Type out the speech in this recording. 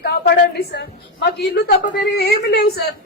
కాపాడండి సార్. మాకు ఇల్లు తప్ప వేరే ఏమి లేవు సార్.